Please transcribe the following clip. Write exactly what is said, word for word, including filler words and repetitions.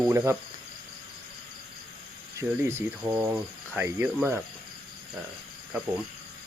นะครับ เชอร์รี่สีทองไข่เยอะมาก อ่าครับผม